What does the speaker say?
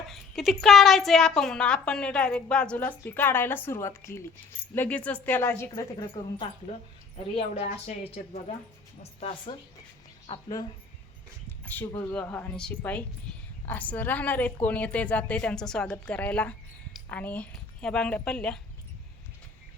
किती काढायचंय आपण म्हणून आपण डायरेक्ट बाजूलाच ती काढायला सुरुवात केली, लगेचच त्याला जिकडं तिकडं करून टाकलं. तर एवढ्या अशा याच्यात बघा मस्त असं आपलं शुभविवाह आणि शिपाई असं राहणार आहेत. कोण येते जाते त्यांचं स्वागत करायला. आणि ह्या बांगड्या पडल्या.